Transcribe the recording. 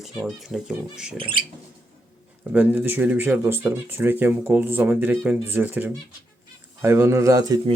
Abi tünek yamulmuş ya. Bende de şöyle bir şey var dostlarım. Tünek yamuk olduğu zaman direkt ben düzeltirim. Hayvanın rahat etmeyi.